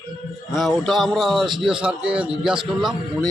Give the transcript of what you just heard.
হ্যাঁ, ওটা আমরা সিডিও স্যারকে জিজ্ঞাসা করলাম, উনি।